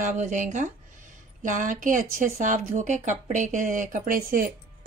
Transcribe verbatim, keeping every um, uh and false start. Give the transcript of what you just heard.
हो जाएगा। ला के अच्छे साफ धो के कपड़े के कपड़े से।